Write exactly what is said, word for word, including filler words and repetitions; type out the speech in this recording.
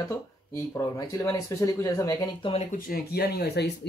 तो यही problem actually मैंने स्पेशली कुछ ऐसा मैकेनिक तो मैंने कुछ किया नहीं ऐसा इस।